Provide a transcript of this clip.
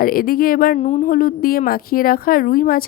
আর এদিকে এবার নুন হলুদ দিয়ে মাখিয়ে রাখা রুই মাছ।